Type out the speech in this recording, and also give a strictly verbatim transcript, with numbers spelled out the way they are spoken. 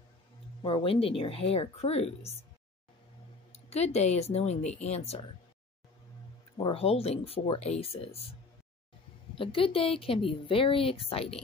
Or wind in your hair cruise. Good day is knowing the answer or holding four aces. A good day can be very exciting.